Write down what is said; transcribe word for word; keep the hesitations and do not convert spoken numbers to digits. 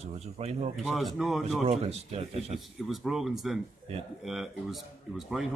Was it Brian Hogan? It was no, no. was It Brogan's? It, it, it, it was Brogan's then. Yeah. Uh, it was it was Brian.